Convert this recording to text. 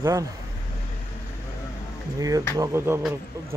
Dan. Nije mnogo dobar.